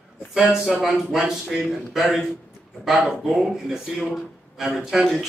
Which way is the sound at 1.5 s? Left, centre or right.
Centre.